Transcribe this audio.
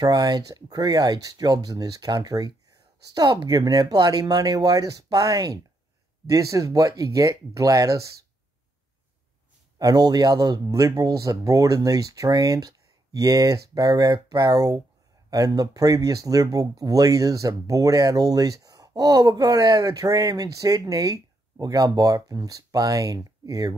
Trains, creates jobs in this country. Stop giving our bloody money away to Spain. This is what you get, Gladys. And all the other Liberals that brought in these trams. Yes, Barry O'Farrell and the previous Liberal leaders have brought out all these, oh, we've got to have a tram in Sydney. We're going to buy it from Spain. Yeah.